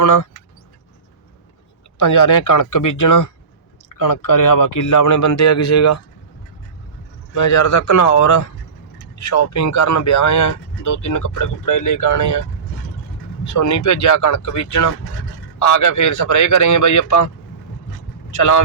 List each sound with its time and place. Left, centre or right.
0.0 s speech: left
2.0 s speech: left
7.3 s speech: left